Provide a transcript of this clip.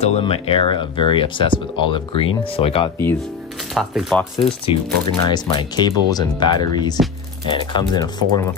Still in my era of very obsessed with olive green, so I got these plastic boxes to organize my cables and batteries, and it comes in a 4-in-1.